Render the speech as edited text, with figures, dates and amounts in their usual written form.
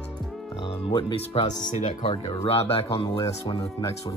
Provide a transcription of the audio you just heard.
Wouldn't be surprised to see that card go right back on the list when the next one